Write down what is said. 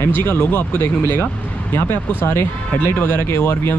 MG का लोगो आपको देखने को मिलेगा। यहाँ पे आपको सारे हेडलाइट वगैरह के ORVM।